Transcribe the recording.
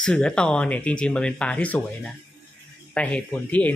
เสือตอเนี่ยจริงๆมันเป็นปลาที่สวยนะ แต่เหตุผลที่